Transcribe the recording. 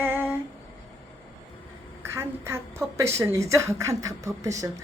칸탁 퍼페션이죠. 칸탁 퍼페션.